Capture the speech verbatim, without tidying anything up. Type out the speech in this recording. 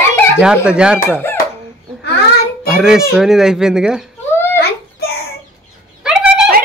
జాగ్రత్త జాగ్రత్త. అరే సోనీది అయిపోయిందిగా.